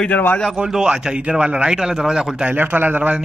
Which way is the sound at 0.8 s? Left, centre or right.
Right.